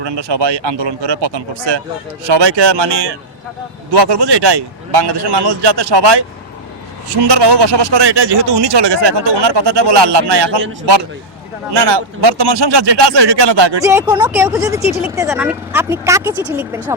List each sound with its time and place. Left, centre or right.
0.0 s a man's voice: right
3.9 s a man's voice: right
11.7 s a man's voice: right
13.8 s speech: centre